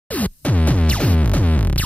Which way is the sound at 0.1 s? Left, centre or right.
Left.